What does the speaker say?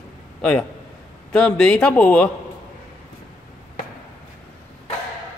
Olha, também tá boa, ó.